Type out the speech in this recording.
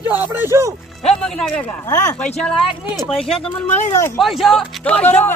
જો આપણે શું? હે મગના કાકા. હા. પૈસા લાયક નહીં? પૈસા તમને મળી જશે. પૈસા. તો પૈસા.